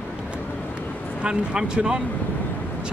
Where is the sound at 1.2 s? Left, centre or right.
Centre.